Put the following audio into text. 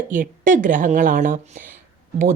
8 ഗ്രഹങ്ങളാണ്.